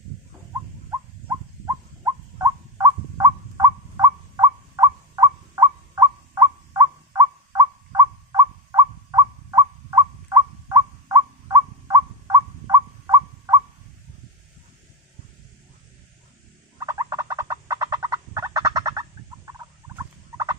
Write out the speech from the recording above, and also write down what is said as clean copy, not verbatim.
(no speech)